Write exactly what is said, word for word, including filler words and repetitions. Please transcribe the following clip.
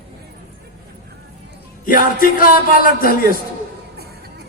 ही आर्थिक कायापालट झाली असती.